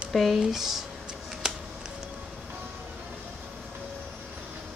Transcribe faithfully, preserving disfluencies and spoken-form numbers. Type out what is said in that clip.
Space.